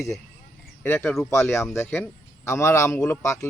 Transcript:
এই যে এটা একটা রূপালী আম, দেখেন আমার আমগুলো পাকলে।